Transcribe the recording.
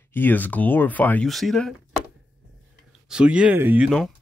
He is glorified. You see that? So yeah, you know.